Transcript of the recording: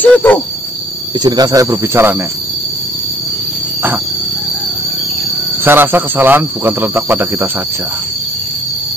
Situ. Izinkan saya berbicara, Nek. Saya rasa kesalahan bukan terletak pada kita saja.